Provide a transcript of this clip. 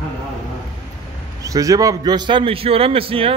Recep abi gösterme, işi öğrenmesin ya.